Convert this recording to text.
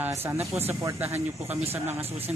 Sana po suportahan niyo po kami sa mga susunod.